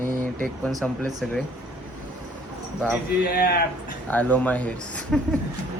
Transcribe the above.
आणि टेक पण संपलेत सगळे. बाप, आलो माय हेड्स.